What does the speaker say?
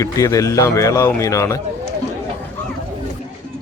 കിട്ടിയതെല്ലാം വേളാവ് മീനാണ്.